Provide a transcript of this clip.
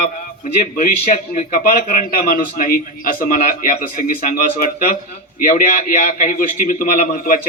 म्हणजे भविष्यात कपाळ करंटा माणूस नाही, असं मला या प्रसंगी सांगावं असं वाटतं. एवढ्या या काही गोष्टी मी तुम्हाला महत्वाच्या.